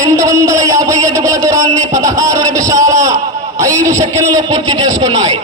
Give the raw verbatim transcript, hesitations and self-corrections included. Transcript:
రెండు వందల యాభై అడుగుల దూరాన్ని పదహారు నిమిషాల ఐదు సెకండ్లు పూర్తి చేసుకున్నాయి.